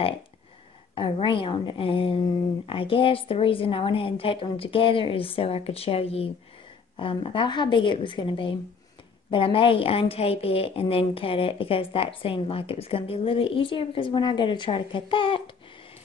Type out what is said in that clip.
Around, and I guess the reason I went ahead and taped them together is so I could show you about how big it was going to be. But I may untape it and then cut it because that seemed like it was going to be a little easier, because when I go to try to cut that,